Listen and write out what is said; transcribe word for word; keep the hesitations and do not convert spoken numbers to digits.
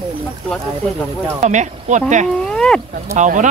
ตัวซื่อๆ เอาไหมปวดแต่ เอาบ่เนาะ